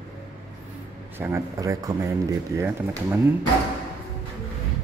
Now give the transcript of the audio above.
Sangat recommended ya teman-teman.